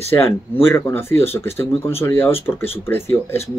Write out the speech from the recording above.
Sean muy reconocidos o que estén muy consolidados, porque su precio es muy